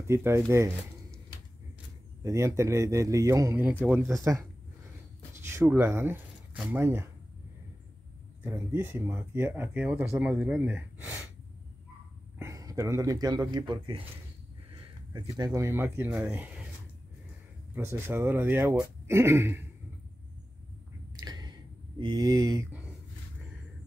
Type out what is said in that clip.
Platita es de diente de león. Miren qué bonita está. Chula, ¿eh? Tamaña. Grandísima. Aquí otra está más grande. Pero ando limpiando aquí porque aquí tengo mi máquina de procesadora de agua. Y